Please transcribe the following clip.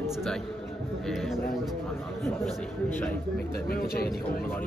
Today. And obviously say make the journey home a lot.